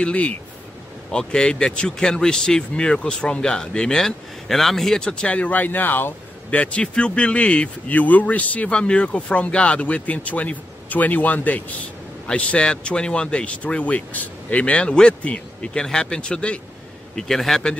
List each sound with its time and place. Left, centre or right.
0.0 s speech: left
1.1 s speech: centre; by 6.1 s left
6.5 s speech: left
12.3 s speech: left
17.1 s speech: centre